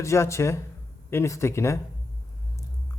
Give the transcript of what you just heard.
Cache en üsttekine.